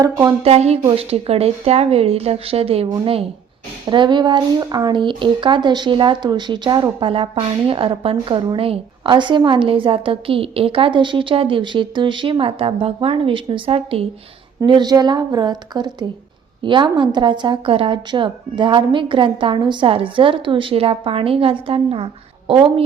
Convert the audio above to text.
तर कोणत्याही गोष्टीकडे त्यावेळी लक्ष देऊ नये. रविवारी आणि एकादशीला तुळशीच्या रोपाला पाणी अर्पण करू नये. असे मानले जातं की एकादशीच्या दिवशी तुळशी माता भगवान विष्णूसाठी निर्जला व्रत करते. या मंत्राचा करा जप. धार्मिक ग्रंथानुसार जर तुळशीला पाणी घालताना ओम.